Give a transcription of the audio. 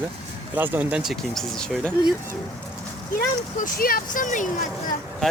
Biraz da önden çekeyim sizi şöyle. İrem koşu yapsana yumakla.